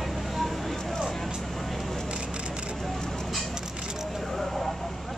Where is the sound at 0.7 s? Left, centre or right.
Centre.